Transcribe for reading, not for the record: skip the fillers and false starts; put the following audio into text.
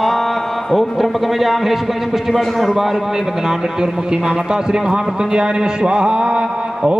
ओम त्र्यंबकं यजामहे सुगन्धिं पुष्टिवर्धनं उर्वारुकमिव बन्धनान् मृत्योर्मुक्षीमामृता श्री महामृत्युंजयाय नमः स्वाहा।